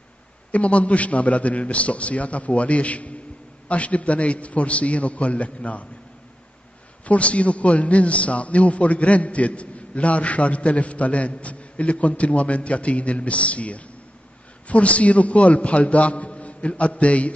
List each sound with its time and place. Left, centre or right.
0.5 s a man's voice: left
7.1 s a man's voice: left